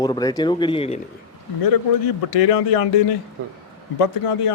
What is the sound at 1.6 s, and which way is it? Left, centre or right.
A man's voice, left.